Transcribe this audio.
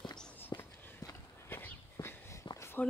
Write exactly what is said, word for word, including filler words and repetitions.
Da vorne.